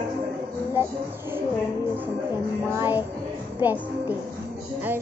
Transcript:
Let's show you something my best day. I will.